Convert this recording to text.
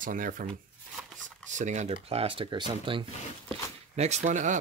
On there from sitting under plastic or something. Next one up.